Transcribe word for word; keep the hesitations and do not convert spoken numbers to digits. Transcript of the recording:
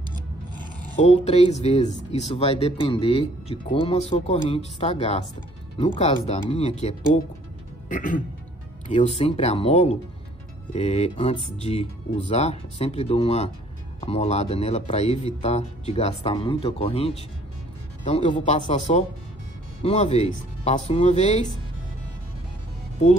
ou três vezes. Isso vai depender de como a sua corrente está gasta. No caso da minha, que é pouco, eu sempre amolo, é, antes de usar, sempre dou uma amolada nela para evitar de gastar muito a corrente. Então eu vou passar só uma vez. Passo uma vez, pulo.